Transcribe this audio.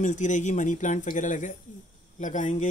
मिलती रहेगी। Money plant वगैरह लगाएंगे।